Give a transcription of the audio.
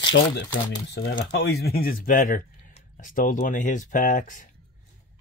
Stole it from him, so that always means it's better. I stole one of his packs.